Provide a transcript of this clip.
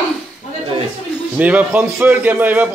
On est tombé sur une bougie. Mais il va prendre feu, le gamin, il va.